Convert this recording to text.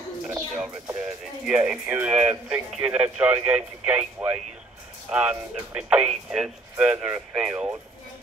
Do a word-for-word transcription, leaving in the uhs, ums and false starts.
S L returning. Yeah, if you're uh, thinking of trying to get into gateways and repeaters further afield,